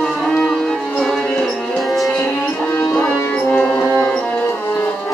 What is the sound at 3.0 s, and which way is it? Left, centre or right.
Music, left.